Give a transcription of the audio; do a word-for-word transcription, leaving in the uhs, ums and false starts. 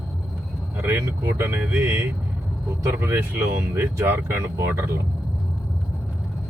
రేణుకూట్ అనేది ఉత్తరప్రదేశ్లో ఉంది, జార్ఖండ్ బార్డర్లో.